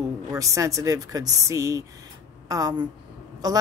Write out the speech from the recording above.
Were sensitive could see. A lot.